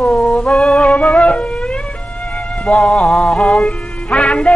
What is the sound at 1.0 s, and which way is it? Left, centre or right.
Wind instrument, centre.